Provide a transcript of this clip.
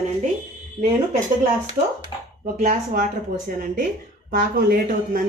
అండి. నేను పెద్ద గ్లాస్తో ఒక గ్లాస్ వాటర్ పోసానండి. పాకం లేట్ అవుతుంది.